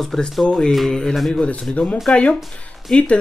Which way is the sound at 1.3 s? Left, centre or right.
Left.